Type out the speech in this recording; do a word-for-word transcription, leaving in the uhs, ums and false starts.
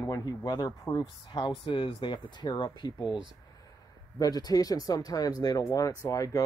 When he weatherproofs houses, they have to tear up people's vegetation sometimes, and they don't want it, so I go.